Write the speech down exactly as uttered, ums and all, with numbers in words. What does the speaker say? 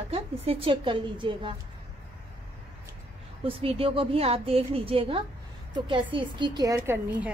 इसे चेक कर लीजिएगा, उस वीडियो को भी आप देख लीजिएगा तो कैसे इसकी केयर करनी है।